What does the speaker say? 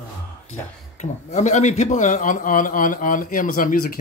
No. Come on. I mean, people on Amazon Music.